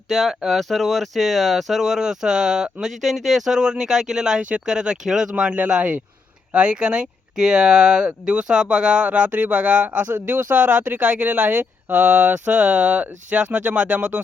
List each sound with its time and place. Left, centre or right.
0.1 s speech: centre; by 14.2 s right